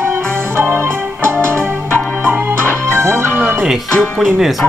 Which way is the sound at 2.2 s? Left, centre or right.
Right.